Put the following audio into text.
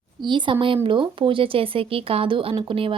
ఈ సమయంలో పూజ చేసేకి కాదు అనుకునే.